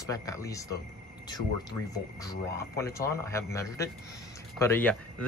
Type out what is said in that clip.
Expect at least a 2 or 3 volt drop when it's on. I haven't measured it, but yeah,